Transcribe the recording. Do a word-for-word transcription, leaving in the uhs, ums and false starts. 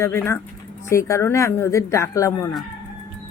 যাবে না, সেই কারণে আমি ওদের ডাকলামও না।